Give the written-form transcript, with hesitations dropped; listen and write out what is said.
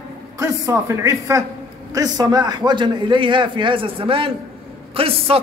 قصة في العفة، قصة ما أحوجنا إليها في هذا الزمان، قصة.